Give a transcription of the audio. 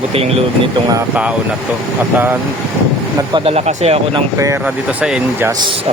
Buti yung loob nitong tao na to. At nagpadala kasi ako ng pera dito sa Enjas.